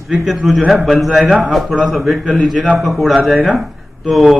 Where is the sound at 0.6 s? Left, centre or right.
Centre.